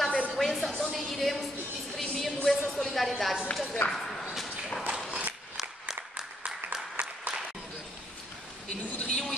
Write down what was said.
Vergüenza, donde iremos exprimir nuestra solidaridad. Muchas gracias. Et nous voudrions